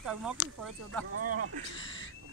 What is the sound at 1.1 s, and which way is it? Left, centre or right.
Speech, right.